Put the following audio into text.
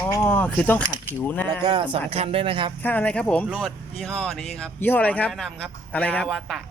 คือต้องขัดผิวหน้า แล้วก็สำคัญด้วยนะครับ ค่าอะไรครับผม ลวดยี่ห้อนี้ครับ ยี่ห้ออะไรครับ ขแนะนำครับ อะไรครับ ยาวาตะ